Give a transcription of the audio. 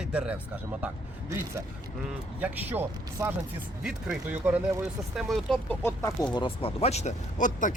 Дерев, скажімо так. Дивіться, якщо саджанці з відкритою кореневою системою, тобто от такого розкладу, бачите, от.